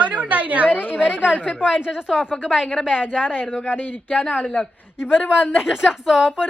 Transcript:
ഇവര് ഗൾഫിൽ പോയതിനു ശേഷം സോഫക്ക് ഭയങ്കര ബേജാറായിരുന്നു, കാരണം ഇരിക്കാൻ ആളില്ല. ഇവര് വന്ന ശേഷം സോഫ ഒരു